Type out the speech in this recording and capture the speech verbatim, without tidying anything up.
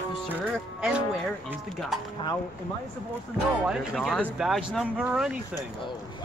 Officer, and where is the guy? How am I supposed to know? I didn't even get his badge number or anything. Oh.